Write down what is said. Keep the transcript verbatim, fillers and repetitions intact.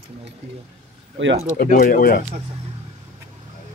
Oya. Ebu oya, oya.